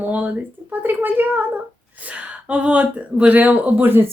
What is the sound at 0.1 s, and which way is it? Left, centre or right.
Speech, right.